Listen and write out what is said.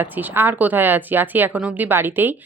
আছিস? আর কোথায় আছি? আছি এখন অবধি বাড়িতেই।